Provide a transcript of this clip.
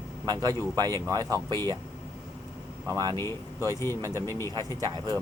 มันก็อยู่ไปอย่างน้อย 2 ปีอะ ประมาณนี้ โดยที่มันจะไม่มีค่าใช้จ่ายเพิ่ม